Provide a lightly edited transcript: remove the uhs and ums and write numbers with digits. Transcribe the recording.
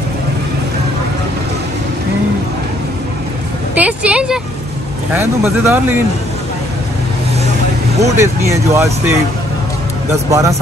Taste change है? है तो मज़ेदार, लेकिन वो टेस्ट नहीं है जो आज से 10-12।